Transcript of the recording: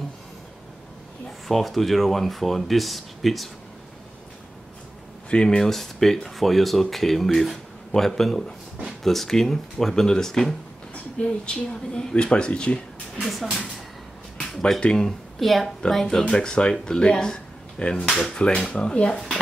4th 2014, this Spitz female spayed 4 years old came with what happened? The skin? What happened to the skin? It's very itchy over there. Which part is itchy? This one. Biting. Yeah, the biting. Backside, the legs, and the flanks. Huh? Yeah.